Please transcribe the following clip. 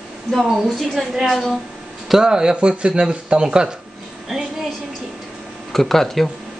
Da, o sticlă întreagă. Da, i-a fost set, n-ai văzut, am mâncat. Nici nu ai simțit. Căcat, eu.